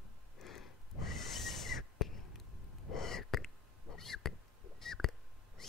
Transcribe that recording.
Sk, sk, sk, sk.